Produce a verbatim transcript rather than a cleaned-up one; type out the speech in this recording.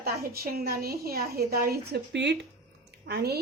आहेत शेंगदाणे, हे आहे डाळीचं पीठ आणि.